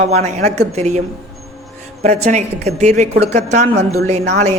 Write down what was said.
எனக்கு தெரியும். பிரச்சனைகளுக்கு தீர்வை கொடுக்கத்தான் வந்துள்ளேன். நாளை.